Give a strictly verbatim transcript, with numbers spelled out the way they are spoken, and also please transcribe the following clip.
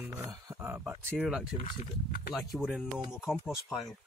The uh, bacterial activity like you would in a normal compost pile.